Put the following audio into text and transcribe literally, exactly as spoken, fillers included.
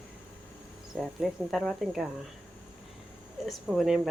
చేపలు వేసిన తర్వాత ఇంకా స్పూన్ ఏం.